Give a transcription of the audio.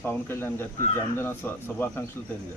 పవన్ కళ్యాణ్ గారికి జన్మదినోత్సవ శుభాకాంక్షలు తెలియజేస్తాను.